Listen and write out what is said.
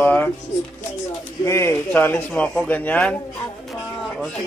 Sige, challenge mo ako, ganyan. Apo. O, sige.